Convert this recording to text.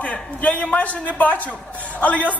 Я її майже не бачу, але я.